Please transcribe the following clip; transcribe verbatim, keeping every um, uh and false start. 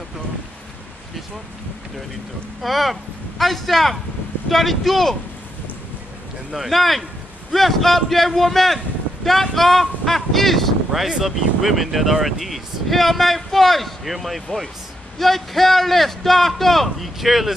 This one? thirty-two. Um, Isaiah thirty-two. And nine. Nine. Raise up ye women that are at ease. Rise up, ye women that are at ease. Hear my voice. Hear my voice. Ye careless daughter. Ye careless.